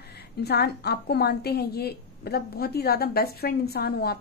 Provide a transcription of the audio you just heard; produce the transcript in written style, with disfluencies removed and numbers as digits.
इंसान आपको मानते हैं ये, मतलब बहुत ही ज्यादा बेस्ट फ्रेंड इंसान हो आप।